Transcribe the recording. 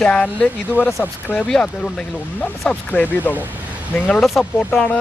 Channel ഇതുവരെ subscribe ചെയ്യാത്തവരുണ്ടെങ്കിൽ ഒന്നാണ് സബ്സ്ക്രൈബ് ചെയ്തോളൂ. നിങ്ങളുടെ സപ്പോർട്ടാണ്.